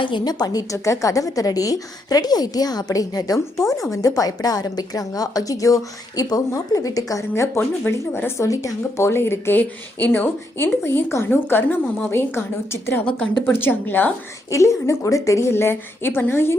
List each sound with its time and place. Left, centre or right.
0.1 s a woman's voice: left
0.9 s a woman's voice: left
7.3 s speech: left
8.4 s speech: left
13.1 s a woman's voice: centre
13.4 s speech: left
14.5 s speech: left